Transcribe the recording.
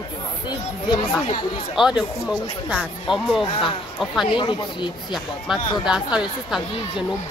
6 December, all the Kumawood stars ɔmo ba, ɔfa ne tuatua Matilda Asare, Sister Vivian.